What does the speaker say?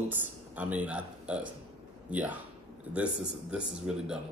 I mean, yeah, this is really done.